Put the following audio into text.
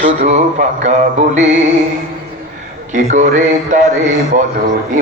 শুধু ফাঁকা বলি, কি করে তারে বলো।